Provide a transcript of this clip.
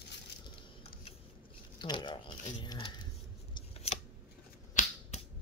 I got one in here.